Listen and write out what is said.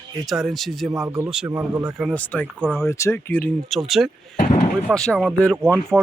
এই 4 ইঞ্চি যে মালগুলো, সে মালগুলো এখানে স্ট্রাইক করা হয়েছে, কিউরিং চলছে। ওই পাশে আমাদের 1।